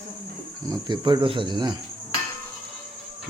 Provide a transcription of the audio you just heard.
मग पेपर डोसा दे ना.